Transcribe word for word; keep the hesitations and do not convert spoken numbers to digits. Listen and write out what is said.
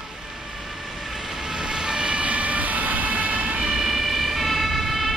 (no speech)